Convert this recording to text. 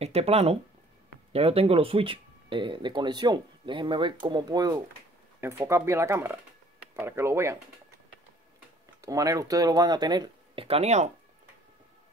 Este plano, ya yo tengo los switches de conexión. Déjenme ver cómo puedo enfocar bien la cámara para que lo vean. De todas maneras, ustedes lo van a tener escaneado.